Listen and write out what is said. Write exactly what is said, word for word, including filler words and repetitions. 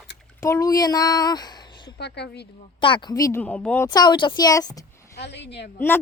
Poluje na... Szczupaka widmo. Tak, widmo, bo cały czas jest. Ale i nie ma. Na.